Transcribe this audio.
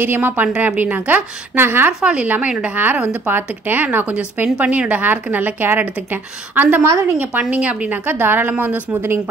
தைரியமாக பண்ணுறேன் அப்படின்னாக்கா, நான் ஹேர் ஃபால் இல்லாமல் என்னோடய ஹேரை வந்து பார்த்துக்கிட்டேன். நான் கொஞ்சம் ஸ்பெண்ட் பண்ணி என்னோடய ஹேருக்கு நல்லா கேர் எடுத்துக்கிட்டேன். அந்த மாதிரி நீங்கள் பண்ணீங்க அப்படின்னாக்கா தாராளமாக வந்து ஸ்மூத்தனிங்.